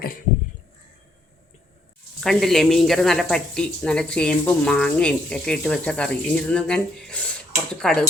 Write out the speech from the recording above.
കണ്ടില്ലേ, മീൻകറി നല്ല പറ്റി, നല്ല ചേമ്പും മാങ്ങയും ഒക്കെ ഇട്ട് വെച്ച കറി. ഇനി ഇതൊന്ന് ഞാൻ കുറച്ച് കടുക്.